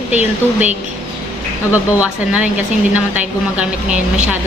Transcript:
Yung tubig, mababawasan na rin kasi hindi naman tayo gumagamit ngayon masyado.